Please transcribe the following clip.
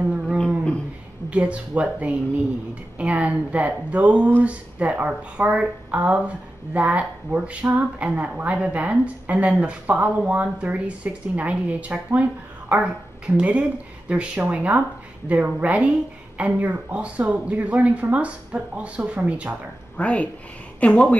In the room gets what they need, and that those that are part of that workshop and that live event, and then the follow-on 30, 60, 90-day checkpoint are committed, they're showing up, they're ready, and you're learning from us, but also from each other. Right. And what we